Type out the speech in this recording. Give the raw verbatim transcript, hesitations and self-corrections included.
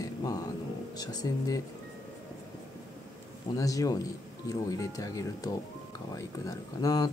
まあ、あの斜線で同じように色を入れてあげると可愛くなるかな。